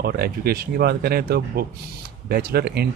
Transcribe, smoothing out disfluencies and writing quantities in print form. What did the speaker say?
और एजुकेशन की बात करें तो बैचलर इन।